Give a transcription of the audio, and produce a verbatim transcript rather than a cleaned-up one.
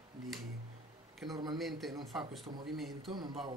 di, che normalmente non fa questo movimento, non va.